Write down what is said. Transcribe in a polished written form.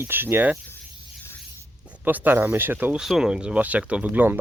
Postaramy się to usunąć. Zobaczcie, jak to wygląda.